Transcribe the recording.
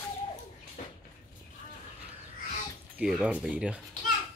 Kia có con vị nữa.